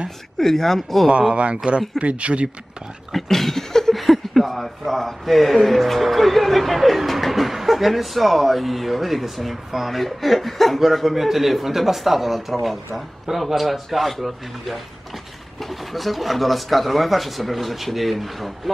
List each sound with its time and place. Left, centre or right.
0.4 s speech: centre
1.3 s speech: right
3.1 s a sound: centre
3.9 s a man's voice: centre
15.9 s a man's voice: centre